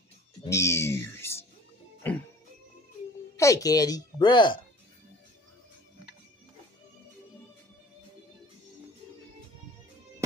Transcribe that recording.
News. Hey, Candy, bruh.